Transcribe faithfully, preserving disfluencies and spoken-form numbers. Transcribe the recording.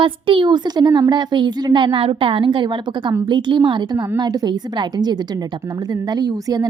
First യൂസിൽ തന്നെ നമ്മുടെ ഫേസിലുണ്ടായിരുന്ന ആ ഒരു ടാനും കരിവാളിപ്പൊക്കെ കംപ്ലീറ്റ്ലി മാറിയിട്ട് നന്നായിട്ട് ഫേസ് ബ്രൈറ്റൻ ചെയ്തിട്ടുണ്ട് കേട്ടോ. അപ്പോൾ നമ്മളിത് എന്തായാലും യൂസ് ചെയ്യാൻ.